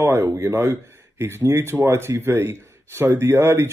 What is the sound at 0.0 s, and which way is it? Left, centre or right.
Speech, right.